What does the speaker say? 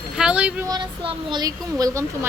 Hello everyone, আসসালামু আলাইকুম, welcome to my